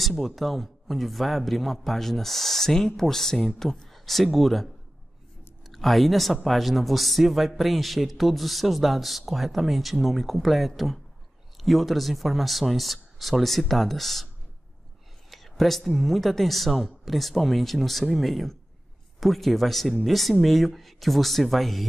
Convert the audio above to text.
Esse botão onde vai abrir uma página 100% segura. Aí nessa página você vai preencher todos os seus dados corretamente, nome completo e outras informações solicitadas. Preste muita atenção, principalmente no seu e-mail, porque vai ser nesse e-mail que você vai